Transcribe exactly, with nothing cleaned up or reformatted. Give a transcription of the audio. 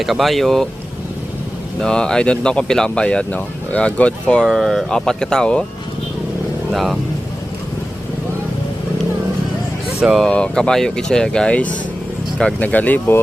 Kabayo. No, I don't know kung pila ang bayad, no. Uh, good for apat ka tao. No. So, kabayo gid siya, guys. Kag nagalibot.